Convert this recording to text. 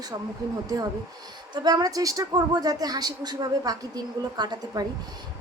সম্মুখীন হতে হবে। তবে আমরা চেষ্টা করব যাতে হাসি খুশিভাবে বাকি দিনগুলো কাটাতে পারি।